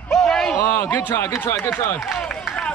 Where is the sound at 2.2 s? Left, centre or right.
Left.